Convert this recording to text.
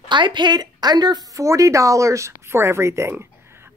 I paid under $40 for everything.